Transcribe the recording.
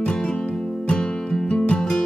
(no speech)